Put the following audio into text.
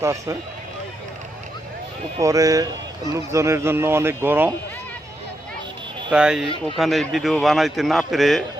আছে। উপরে লোকজনের জন্য অনেক গরম, তাই ওখানে ভিডিও বানাইতে না পেরে।